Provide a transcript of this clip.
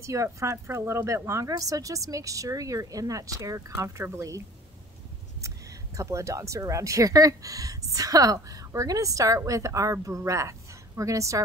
You up front for a little bit longer, so just make sure you're in that chair comfortably. A couple of dogs are around here. So we're going to start with our breath. We're going to start